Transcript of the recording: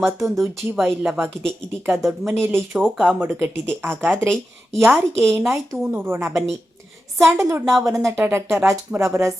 ಮತ್ತೊಂದು ಜೀವ ಇಲ್ಲವಾಗಿದೆ. ಇದೀಗ ದೊಡ್ಡಮನೆಯಲ್ಲಿ ಶೋಕ ಮಡುಗಟ್ಟಿದೆ. ಹಾಗಾದ್ರೆ ಯಾರಿಗೆ ಏನಾಯ್ತು ನೋಡೋಣ ಬನ್ನಿ. ಸ್ಯಾಂಡಲ್ವುಡ್ನ ವರನಟ ಡಾಕ್ಟರ್ ರಾಜ್ಕುಮಾರ್ ಅವರ.